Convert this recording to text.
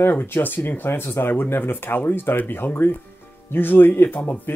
There with just eating plants is that I wouldn't have enough calories, that I'd be hungry. Usually if I'm a bit